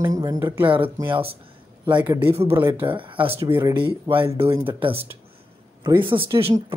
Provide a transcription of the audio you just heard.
Ventricular arrhythmias like a defibrillator has to be ready while doing the test. Resuscitation.